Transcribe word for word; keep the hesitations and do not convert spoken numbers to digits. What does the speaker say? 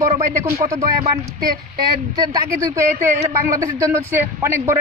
বড় ভাই দেখুন কত দয়াবান, তাকে তুই পেয়েছে বাংলাদেশের জন্য সে অনেক বড়।